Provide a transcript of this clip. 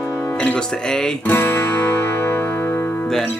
Then it goes to A, then